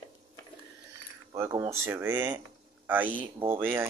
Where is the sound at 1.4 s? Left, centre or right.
Centre.